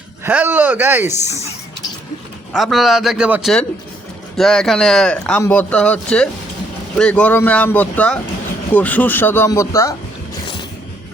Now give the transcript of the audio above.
Hello guys, আপনারা দেখতে পাচ্ছেন যে এখানে আম ভর্তা হচ্ছে। এই গরমে আম ভর্তা খুব সুস্বাদু আম ভর্তা।